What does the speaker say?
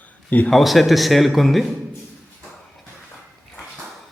ఈ హౌస్ అయితే సేల్కుంది.